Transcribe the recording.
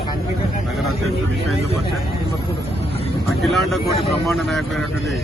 నగర అధ్యక్షుడు విశ్వ హిందూ పరిషత్ అఖిలాండ కోటి బ్రహ్మాండ నాయకుడైనటువంటి.